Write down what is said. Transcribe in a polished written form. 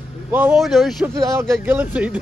Well, what we do is shut it, I'll get guillotined.